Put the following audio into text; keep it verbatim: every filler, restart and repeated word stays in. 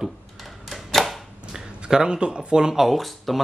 Sekarang untuk volume aux, teman.